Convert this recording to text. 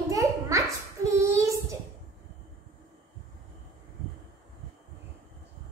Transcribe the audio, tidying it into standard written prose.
Angel much pleased.